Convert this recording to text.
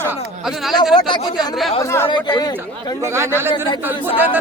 ಅದು ನಾಲ್ಕು ಜನ ತಲುಪುತ್ತೆ ಅಂದ್ರೆ, ಇವಾಗ ನಾಲ್ಕು ಜನ ತಲುಪುತ್ತೆ ಅಂತ.